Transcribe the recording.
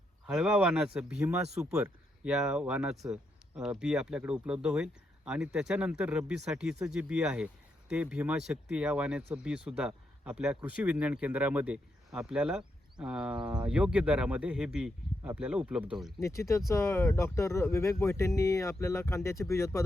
हळव्या वाणाचं Bhima super या वाणाचं बी आपल्याकडे उपलब्ध होईल आणि त्याच्यानंतर रब्बीसाठीचं जे बी आहे ते भीमा शक्ती या वाण्याचं बीसुद्धा आपल्या कृषी विज्ञान केंद्रामध्ये आपल्याला योग्य दरामध्ये हे बी आपल्याला उपलब्ध होईल. निश्चितच डॉक्टर विवेक भोईटेंनी आपल्याला कांद्याचे बीजोत्पादन.